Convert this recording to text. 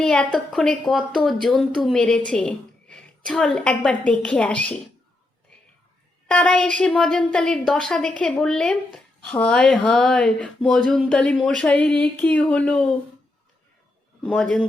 এতক্ষণে কত জন্তু মেরেছে, চল একবার দেখে আসি। তারা এসে মজন্তালির দশা দেখে বললে, হায় হায়, মজন্তালি মশাইয়ের এ কি হলো? মজন।